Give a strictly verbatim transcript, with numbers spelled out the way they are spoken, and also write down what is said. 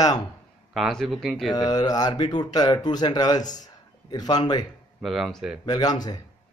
हूँ। कहाँ से बुकिंग किए थे? R B tour tours and travels, Irfan भाई। बेलगाम से। बेलगाम से।